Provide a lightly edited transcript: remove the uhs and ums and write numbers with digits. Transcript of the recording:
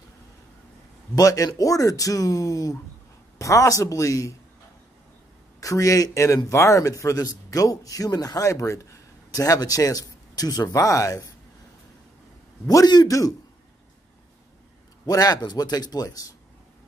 But in order to possibly create an environment for this goat-human hybrid to have a chance to survive, what do you do? What happens? What takes place?